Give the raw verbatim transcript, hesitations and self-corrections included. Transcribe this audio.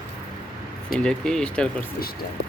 সিনটা কি স্টার করছে? স্টার।